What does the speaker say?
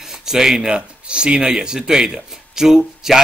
所以呢，C 呢也是对的。猪加。